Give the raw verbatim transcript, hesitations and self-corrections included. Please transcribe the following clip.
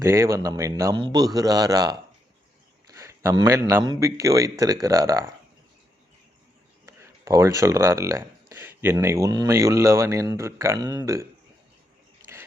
தேவன் நம்மை நம்புகிறாரா? நம்மேல் நம்பிக்கை வைத்திருக்கிறாரா? பவுல் சொல்றார்ல, என்னை உண்மையுள்ளவன் என்று கண்டு.